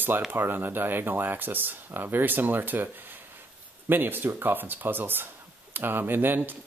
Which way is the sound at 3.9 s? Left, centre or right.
Right.